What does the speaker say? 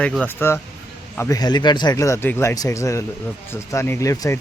एक रस्ता आपल्या हॅलिपॅड साईडला जातो, एक राईट साईडचा रस्ता आणि एक लेफ्ट साईड.